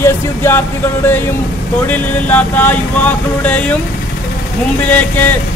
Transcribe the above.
PSC വിദ്യാർത്ഥികളുടെയും തൊഴിലില്ലാത്ത യുവാക്കളുടെയും മുമ്പിലേക്ക്.